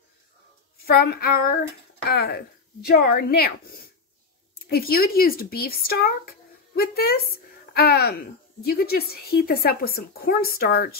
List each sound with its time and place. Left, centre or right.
0.8 s speech: left